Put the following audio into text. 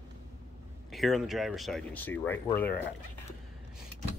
Here on the driver's side, you can see right where they're at.